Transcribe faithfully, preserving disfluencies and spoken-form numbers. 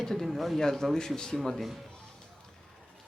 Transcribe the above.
один, але я залишив сім один.